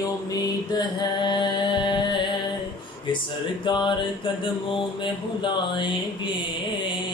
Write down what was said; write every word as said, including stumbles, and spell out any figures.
उम्मीद है कि सरकार कदमों में बुलाएंगे।